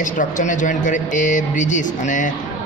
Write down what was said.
સ્ટ્રક્ચરને જોઈન્ટ કરે એ બ્રિજીસ અને.